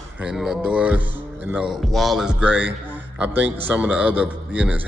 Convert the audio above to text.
And the doors and the wall is gray. I think some of the other units